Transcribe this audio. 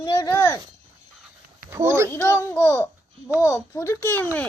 오늘은 뭐 이런 거, 뭐 보드게임을.